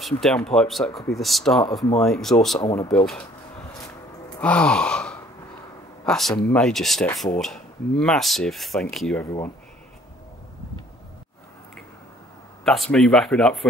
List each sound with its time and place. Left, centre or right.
0.2 s speech: centre
2.7 s speech: centre
4.4 s speech: centre
12.6 s speech: centre